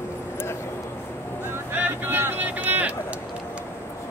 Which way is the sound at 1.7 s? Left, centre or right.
Right.